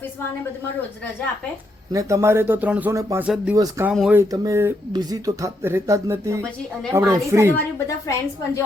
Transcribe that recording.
ઓફિસમાં અને બધુંમાં રોજ રજા આપે. ને તમારે તો 365 દિવસ કામ હોય, તમે બિઝી તો રહેતા જ નથી. તો પછી અને મારી આપણે ફ્રી. સાથે મારી બધા ફ્રેન્ડ્સ પણ જે.